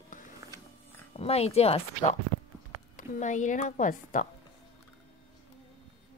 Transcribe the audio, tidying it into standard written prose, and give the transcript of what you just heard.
엄마 이제 왔어. 엄마 일하고 왔어.